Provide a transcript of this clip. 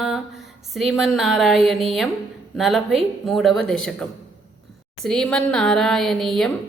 శ్రీమన్నారాయణీయం 43వ దశకం. శ్రీమన్నారాయణీయం.